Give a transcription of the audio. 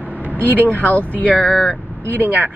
Eating healthier, eating at